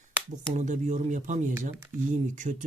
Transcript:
Bu konuda bir yorum yapamayacağım. İyi mi kötü.